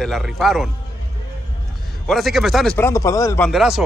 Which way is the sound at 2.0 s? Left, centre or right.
Centre.